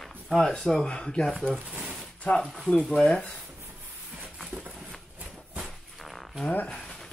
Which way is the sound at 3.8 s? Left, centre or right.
Right.